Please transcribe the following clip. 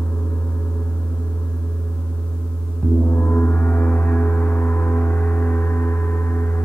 (no speech)